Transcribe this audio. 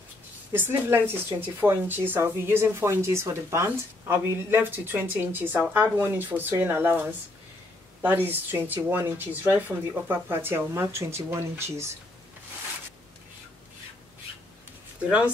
The sleeve length is 24 inches. I'll be using 4 inches for the band. I'll be left to 20 inches. I'll add 1 inch for sewing allowance. That is 21 inches. Right from the upper part here, I'll mark 21 inches. The round